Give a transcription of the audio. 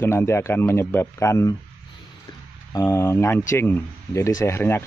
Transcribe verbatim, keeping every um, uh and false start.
Itu nanti akan menyebabkan eh, ngancing. Jadi sehernya.